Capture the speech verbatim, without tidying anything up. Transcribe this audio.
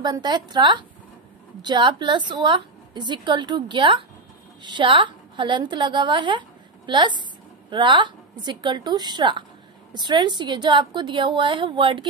बनता है त्रा, जा प्लस उआ is equal to ज्ञा, शा हलंत लगा हुआ है प्लस रा is equal to श्रा। स्टूडेंट्स, ये जो आपको दिया हुआ है वर्ड की।